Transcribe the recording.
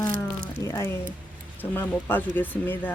이 아이 정말 못 봐주겠습니다.